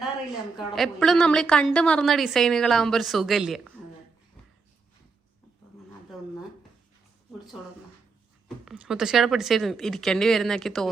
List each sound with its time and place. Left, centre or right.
0.5 s a woman's voice: centre
8.4 s a woman's voice: centre